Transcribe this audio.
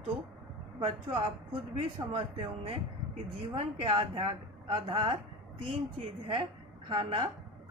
तो बच्चों, आप खुद भी समझते होंगे कि जीवन के आधार तीन चीज है, खाना,